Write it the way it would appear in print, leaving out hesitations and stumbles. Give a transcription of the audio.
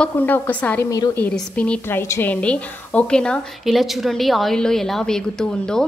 తప్పకుండా ఒకసారి మీరు ఈ రెసిపీని ట్రై చేయండి, ఓకేనా? ఇలా చూడండి ఆయిల్లో ఎలా వేగుతూ ఉందో.